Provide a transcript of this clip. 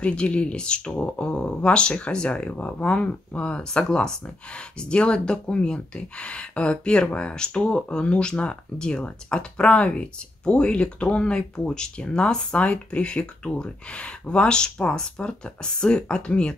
Определились, что ваши хозяева вам согласны сделать документы. Первое, что нужно делать: отправить по электронной почте на сайт префектуры ваш паспорт с отметкой.